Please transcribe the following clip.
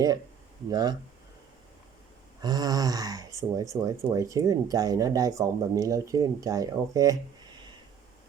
นะ สวยสวยสวยชื่นใจนะ ได้ของแบบนี้แล้วชื่นใจ โอเค